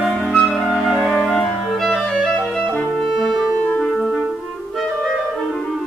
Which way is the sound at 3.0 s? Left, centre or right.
Centre.